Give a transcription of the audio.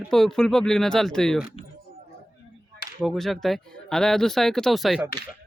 फुल पब्लिकनं चालतोय ह्यो. बघू शकताय. आता दुसरा आहे का चौसा आहे?